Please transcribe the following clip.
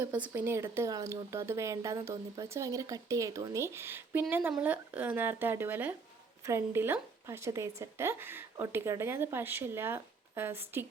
Papers പിന്നെ എടുത്ത് കളഞ്ഞു കേട്ടോ, അത് വേണ്ടാന്ന് തോന്നിയപ്പോൾ വെച്ചാൽ ഭയങ്കര കട്ടിയായി തോന്നി. പിന്നെ നമ്മൾ നേരത്തെ അതുപോലെ ഫ്രണ്ടിലും പശ തേച്ചിട്ട് ഒട്ടിക്കട്ടെ. ഞാനത് പശയില്ല, സ്റ്റിക്ക്.